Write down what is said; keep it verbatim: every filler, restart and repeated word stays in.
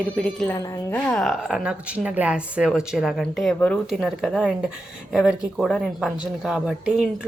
ఐదు పిడికిలు అనగా నాకు చిన్న గ్లాస్ వచ్చేలాగా, అంటే ఎవరు తినరు కదా, అండ్ ఎవరికి కూడా నేను పంచను కాబట్టి ఇంట్లో.